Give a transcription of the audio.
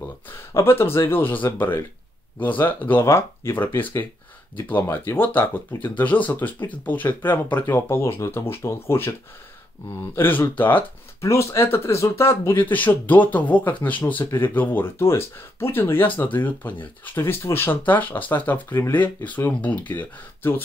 Об этом заявил Жозеп Боррель, глава европейской дипломатии. Вот так вот Путин дожился. То есть Путин получает прямо противоположную тому, что он хочет, результат. Плюс этот результат будет еще до того, как начнутся переговоры. То есть Путину ясно дают понять, что весь твой шантаж оставь там в Кремле и в своем бункере. Ты вот